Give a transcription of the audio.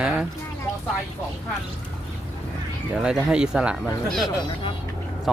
มอไซค์สองคัน เดี๋ยวเราจะให้อิสระมัน